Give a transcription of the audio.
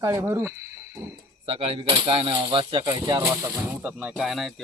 सकाळी भरू. सकाळी बिकाळी काय नाही बाबा, सकाळी 4 वाजता पण उठत नाही, काय नाही.